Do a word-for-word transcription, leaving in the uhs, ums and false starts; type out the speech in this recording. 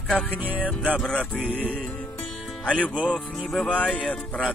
Как нет доброты, а любовь не бывает.